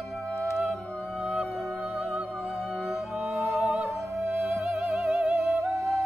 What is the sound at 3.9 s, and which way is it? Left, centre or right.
Music, right.